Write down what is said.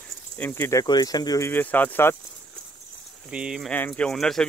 इनकी डेकोरेशन भी हुई हुई है साथ साथ। अभी मैं इनके ओनर से।